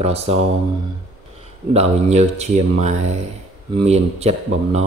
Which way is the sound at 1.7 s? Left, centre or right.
Right.